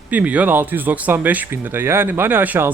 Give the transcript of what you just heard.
1 milyon 695 bin lira. Yani manuel.